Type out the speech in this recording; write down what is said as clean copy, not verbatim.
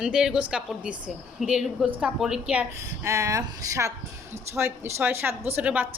1.5 গজ কাপড় দিছে। 1.5 গজ কাপড়ে কি আর 6-7 বছরের বাচ্চা।